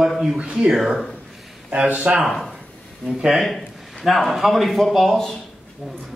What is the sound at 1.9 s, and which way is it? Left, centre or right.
Speech, right.